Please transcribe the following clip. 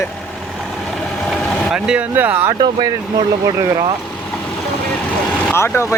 வண்டி வந்து auto pilot மோடில் போட்டிருக்கிறோம். ஆட்டோ.